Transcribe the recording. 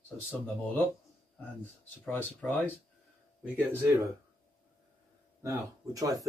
So sum them all up, and surprise, surprise, we get 0. Now we'll try